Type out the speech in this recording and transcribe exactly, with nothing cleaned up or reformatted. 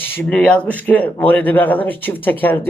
Şimdi yazmış ki voleyde bir arkadaşımız çift teker diyor.